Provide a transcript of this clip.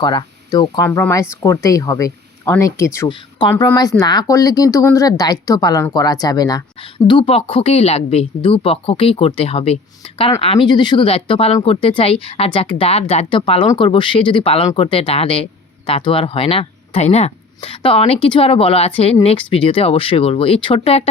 করা। তো কম্প্রোমাইজ করতেই হবে অনেক কিছু। কম্প্রোমাইজ না করলে কিন্তু বন্ধুরা দায়িত্ব পালন করা যাবে না। দু পক্ষকেই লাগবে, দু পক্ষকেই করতে হবে। কারণ আমি যদি শুধু দায়িত্ব পালন করতে চাই আর যাকে যার দায়িত্ব পালন করব সে যদি পালন করতে না দেয়, তা তো আর হয় না, তাই না? তো অনেক কিছু আরও বলা আছে, নেক্সট ভিডিওতে অবশ্যই বলবো। এই ছোট্ট একটা।